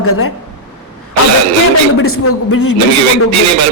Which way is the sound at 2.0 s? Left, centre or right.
Left.